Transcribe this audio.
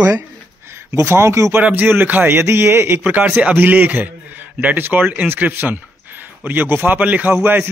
है गुफाओं के ऊपर अब जो लिखा है, यदि ये एक प्रकार से अभिलेख है, that is called inscription, और ये गुफा पर लिखा हुआ है।